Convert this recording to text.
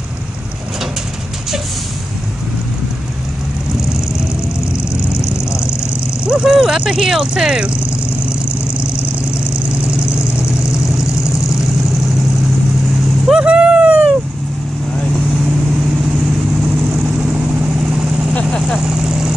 Woohoo! Up a hill too. Woohoo! Nice.